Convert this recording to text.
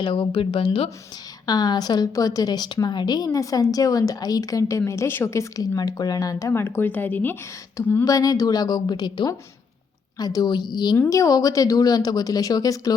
ಎಲ್ಲ ಹೋಗ್ಬಿಟ್ಟು ಬಂದು ಸ್ವಲ್ಪ ಹೊತ್ತು ರೆಸ್ಟ್ ಮಾಡಿ, ಇನ್ನು ಸಂಜೆ ಒಂದು 5 ಗಂಟೆ ಮೇಲೆ ಶೋಕೇಸ್ ಕ್ಲೀನ್ ಮಾಡ್ಕೊಳ್ಳೋಣ ಅಂತ ಮಾಡ್ಕೊಳ್ತಾ ಇದ್ದೀನಿ. ತುಂಬಾ ಧೂಳಾಗೋಗ್ಬಿಟ್ಟಿತ್ತು. ಅದು ಹೆಂಗೆ ಹೋಗುತ್ತೆ ಧೂಳು ಅಂತ ಗೊತ್ತಿಲ್ಲ. ಶೋಕೇಸ್.